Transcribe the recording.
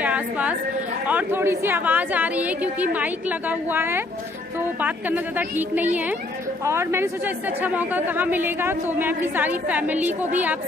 आसपास। और थोड़ी सी आवाज़ आ रही है क्योंकि माइक लगा हुआ है तो बात करना ज़्यादा ठीक नहीं है। और मैंने सोचा इससे अच्छा मौका कहाँ मिलेगा, तो मैं अपनी सारी फैमिली को भी आप।